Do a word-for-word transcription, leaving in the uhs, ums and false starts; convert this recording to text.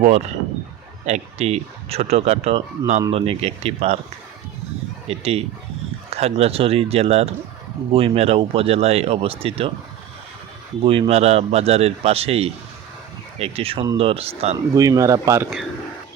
বর একটি ছোটোখাটো নান্দনিক একটি পার্ক। এটি খাগড়াছড়ি জেলার গুইমারা উপজেলায় অবস্থিত। গুইমারা বাজারের পাশেই একটি সুন্দর স্থান গুইমারা পার্ক।